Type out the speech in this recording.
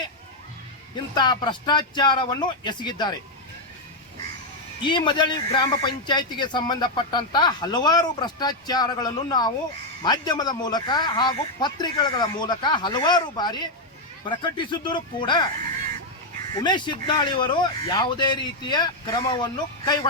ಇಂಥ ಭ್ರಷ್ಟಾಚಾರವನ್ನು ಎಸಗಿದ್ದಾರೆ. ಈ ಮದಳಿ ಗ್ರಾಮ ಪಂಚಾಯಿತಿಗೆ ಸಂಬಂಧಪಟ್ಟಂತ ಹಲವಾರು ಭ್ರಷ್ಟಾಚಾರಗಳನ್ನು ನಾವು ಮಾಧ್ಯಮದ ಮೂಲಕ ಹಾಗೂ ಪತ್ರಿಕೆಗಳ ಮೂಲಕ ಹಲವಾರು ಬಾರಿ ಪ್ರಕಟಿಸಿದ್ದರೂ ಕೂಡ ಉಮೇಶ್ ಇದ್ನಾಳಿವರು ಯಾವುದೇ ರೀತಿಯ ಕ್ರಮವನ್ನು ಕೈಗೊಂಡ.